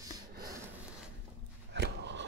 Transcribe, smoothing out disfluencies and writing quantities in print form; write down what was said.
Alors,